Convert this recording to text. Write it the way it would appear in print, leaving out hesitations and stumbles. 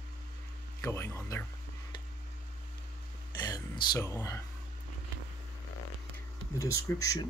going on there. And so the description